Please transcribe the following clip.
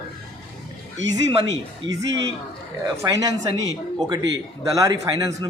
Easy money, easy finance అని ఒకటి దళారీ ఫైనాన్స్ను.